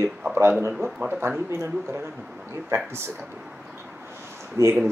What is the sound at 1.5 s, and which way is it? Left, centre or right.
Speech, right.